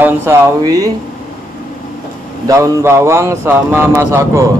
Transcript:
Daun sawi, daun bawang sama masako.